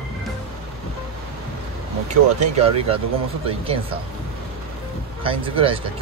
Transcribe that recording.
もう今日は天気悪いからどこも外行けんさ。カインズぐらいしか今